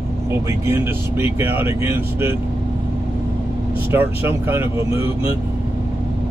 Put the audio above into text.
Will begin to speak out against it, start some kind of a movement.